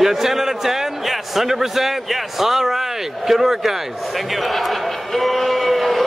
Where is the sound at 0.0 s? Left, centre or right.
Centre.